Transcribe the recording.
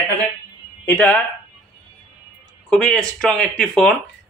দেখা যাক, এটা খুবই স্ট্রং একটি ফোন।